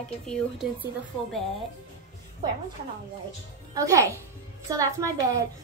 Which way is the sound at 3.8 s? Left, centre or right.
Centre.